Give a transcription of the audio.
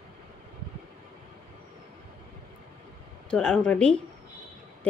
To la long ready. Te.